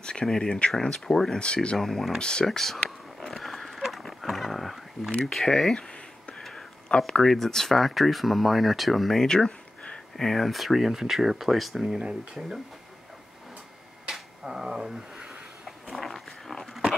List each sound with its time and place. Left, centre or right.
0.0 s speech: centre
1.4 s speech: left
1.8 s speech: centre
2.1 s speech: centre
2.4 s a sound: centre
5.2 s speech: centre
6.9 s speech: centre
7.2 s speech: centre
14.1 s a sound: centre
15.6 s a sound: centre